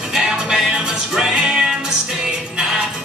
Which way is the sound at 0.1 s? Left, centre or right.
Centre.